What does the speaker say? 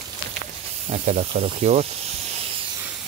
Neked akarok jót.